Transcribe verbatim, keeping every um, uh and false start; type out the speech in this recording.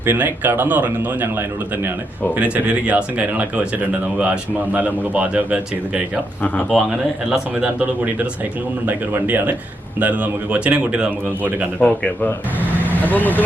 പിന്നെ കടന്നുറങ്ങുന്നതും ഞങ്ങൾ അതിനുള്ളിൽ തന്നെയാണ്. പിന്നെ ചെറിയൊരു ഗ്യാസും കാര്യങ്ങളൊക്കെ വെച്ചിട്ടുണ്ട്. നമുക്ക് ആവശ്യം വന്നാൽ നമുക്ക് പാചകമൊക്കെ ചെയ്ത് കഴിക്കാം. അപ്പോൾ അങ്ങനെ എല്ലാ സംവിധാനത്തോട് കൂടിയിട്ട് ഒരു സൈക്കിൾ കൊണ്ടുണ്ടാക്കിയ ഒരു വണ്ടിയാണ്. എന്തായാലും നമുക്ക് കൊച്ചിനെ കൂട്ടിയിട്ട് നമുക്ക് പോയിട്ട് കണ്ടിട്ട്. ഓക്കെ, അപ്പോൾ അപ്പോൾ മുത്തു.